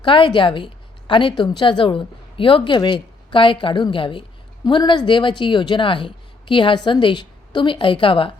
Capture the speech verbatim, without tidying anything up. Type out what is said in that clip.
काय द्यावे आणि तुमच्याजवळून योग्य वेळेत काय काढून घ्यावे. म्हणूनच देवाची योजना आहे की हा संदेश तुम्ही ऐकावा.